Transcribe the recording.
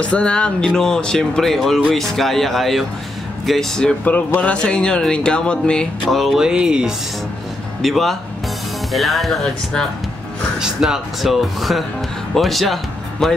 Basta na ang Ginoo, syempre, always kaya kayo. Guys, pero para sa inyo, kamot me, always. Di ba? Kailangan lang kag snack. Snack, so, o siya.